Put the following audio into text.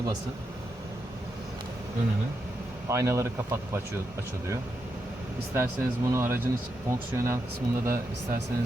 Basın. Önünü. Aynaları kapatıp açılıyor. İsterseniz bunu aracın fonksiyonel kısmında da isterseniz.